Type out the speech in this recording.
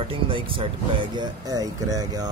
کٹنگ دا اک سیٹ پے گیا، ایہہ اک رہ گیا۔